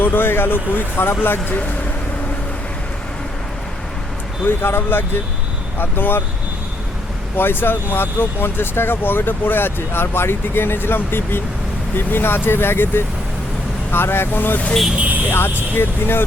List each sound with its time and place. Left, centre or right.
0.0 s speech: left
4.4 s speech: left
7.3 s speech: left
14.9 s speech: right
15.3 s speech: left